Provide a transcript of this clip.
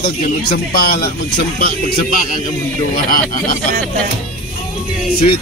Magsampakan kamo duwa. Sweet.